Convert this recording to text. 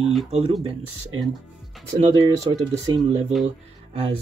Paul Rubens, and it's another sort of the same level as